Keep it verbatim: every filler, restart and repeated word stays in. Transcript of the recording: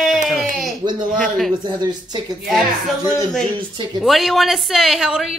Win the lottery with Heather's tickets. Yeah. Absolutely. And Drew's tickets. What do you want to say? How old are you?